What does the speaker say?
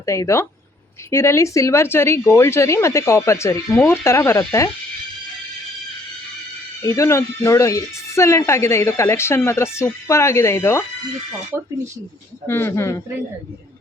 ಇದು ಇದರಲ್ಲಿ ಸಿಲ್ವರ್ ಜರಿ, ಗೋಲ್ಡ್ ಜರಿ ಮತ್ತು ಕಾಪರ್ ಜರಿ ಮೂರು ಥರ ಬರುತ್ತೆ. ಇದು ನೋಡು, ಎಕ್ಸಲೆಂಟ್ ಆಗಿದೆ ಇದು. ಕಲೆಕ್ಷನ್ ಮಾತ್ರ ಸೂಪರ್ ಆಗಿದೆ ಇದು. ಇದು ಕಾಪರ್ ಫಿನಿಶಿಂಗ್ ಇದೆ. ಹ್ಮ್ ಹ್ಮ್ ಡಿಫ್ರೆಂಟ್ ಆಗಿದೆ.